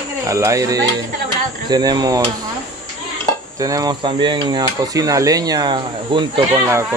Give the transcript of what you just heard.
Al aire. Tenemos también a cocina leña junto con la